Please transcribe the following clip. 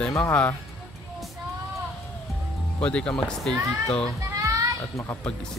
Problema ka, pwede ka magstay dito at makapag-isip.